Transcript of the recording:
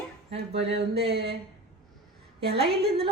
భలే ఉంది. ఎలా వెళ్ళింది?